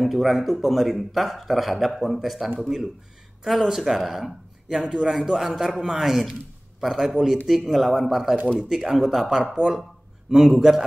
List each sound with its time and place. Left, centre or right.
0.0 s a man's voice: centre